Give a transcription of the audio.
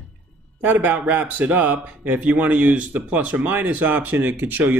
That about wraps it up. If you want to use the plus or minus option, it could show you